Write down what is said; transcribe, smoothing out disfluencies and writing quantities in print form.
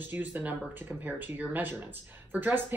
Just use the number to compare to your measurements. For dress pants,